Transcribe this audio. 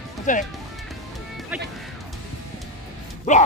じゃあね。はい。ブラ。